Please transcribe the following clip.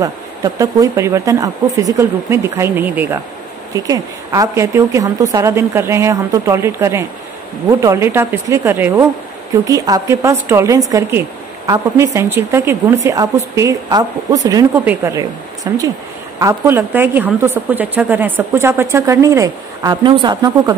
तब तक कोई परिवर्तन आपको फिजिकल रूप में दिखाई नहीं देगा। ठीक है, आप कहते हो कि हम तो सारा दिन कर रहे हैं, हम तो टॉलरेट कर रहे हैं। वो टॉलरेट आप इसलिए कर रहे हो क्योंकि आपके पास टॉलरेंस करके आप अपनी सहनशीलता के गुण से आप उस ऋण को पे कर रहे हो, समझे? आपको लगता है कि हम तो सब कुछ अच्छा कर रहे हैं, सब कुछ आप अच्छा कर नहीं रहे। आपने उस आत्मा को कभी